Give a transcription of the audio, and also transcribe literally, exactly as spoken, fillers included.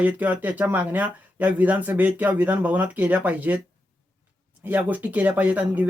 किंवा त्याच्या मागण्या या विधानसभेत किंवा विधान भवनात केल्या पाहिजेत, या गोष्टी केल्या पाहिजेत आणि.